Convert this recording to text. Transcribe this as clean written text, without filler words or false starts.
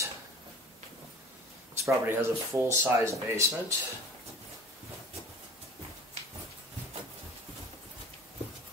This property has a full-size basement.